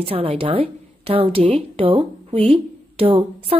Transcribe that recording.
ချလိုက်တိုင်းဒေါင်တင်တုံဝီဒုံစ